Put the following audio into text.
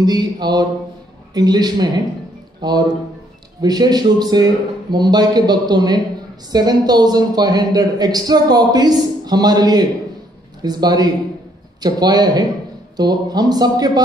हिंदी और इंग्लिश में है और विशेष रूप से मुंबई के भक्तों ने 7500 एक्स्ट्रा कॉपीज हमारे लिए इस बारी छपवाया है। तो हम सबके पास।